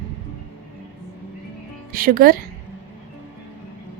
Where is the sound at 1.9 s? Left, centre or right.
Right.